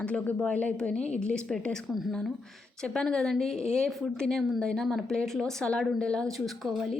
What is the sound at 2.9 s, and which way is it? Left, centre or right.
A woman's voice, centre.